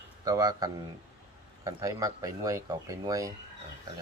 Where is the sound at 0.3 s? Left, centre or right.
Centre.